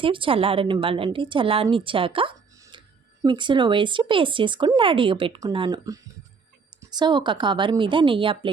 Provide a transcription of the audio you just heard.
చల్లారనివ్వాలండి. చల్లారనిచ్చాక మిక్సీలో వేసి పేస్ట్ చేసుకుని రెడీగా పెట్టుకున్నాను. సో ఒక కవర్ మీద నెయ్యి అప్లై.